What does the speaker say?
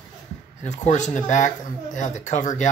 And of course in the back, they have the cover